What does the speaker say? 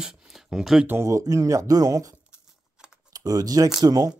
Donc là, il t'envoie une merde de lampe directement.